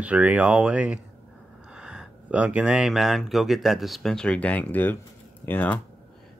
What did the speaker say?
Always. Fucking A, man. Go get that dispensary dank, dude. You know?